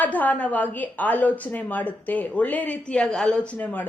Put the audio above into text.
ಸಮಾಧಾನವಾಗಿ ಆಲೋಚನೆ ಮಾಡುತ್ತೆ, ಒಳ್ಳೆ ರೀತಿಯಾಗಿ ಆಲೋಚನೆ ಮಾಡುತ್ತೆ.